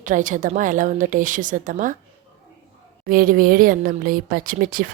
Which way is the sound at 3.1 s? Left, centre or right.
Right.